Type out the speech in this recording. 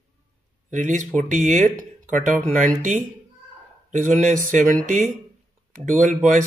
Release 48, cutoff 90, resonance 70, dual voice.